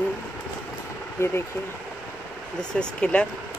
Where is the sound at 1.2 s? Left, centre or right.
Left.